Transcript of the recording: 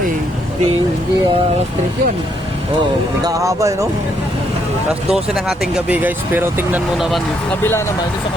Hindi alas 3 yun. Oo, oh, nagkahaba eh, no? Alas 12 ng hating gabi, guys, pero tingnan mo naman, yung sa kabila naman, yung sa